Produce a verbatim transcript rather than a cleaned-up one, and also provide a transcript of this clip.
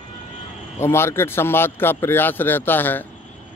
और मार्केट संवाद का प्रयास रहता है।